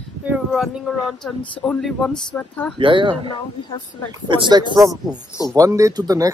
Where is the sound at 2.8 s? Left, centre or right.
Centre.